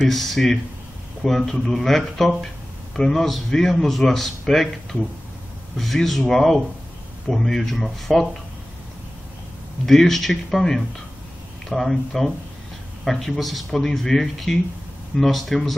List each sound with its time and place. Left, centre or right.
0.1 s a man's voice: centre
5.8 s a man's voice: centre
9.8 s a man's voice: centre